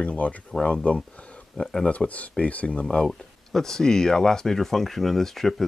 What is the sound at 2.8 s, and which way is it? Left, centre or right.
Speech, centre.